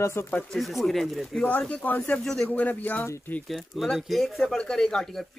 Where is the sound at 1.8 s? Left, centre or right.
Left.